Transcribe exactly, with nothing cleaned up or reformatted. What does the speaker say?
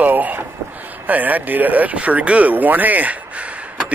So, hey, I did that. That's pretty good with one hand.